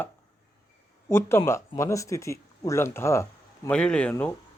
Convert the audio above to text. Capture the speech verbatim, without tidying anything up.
ಉತ್ತಮ ಮನಸ್ಥಿತಿ ಉಳ್ಳಂತಹ ಮಹಿಳೆಯನ್ನು.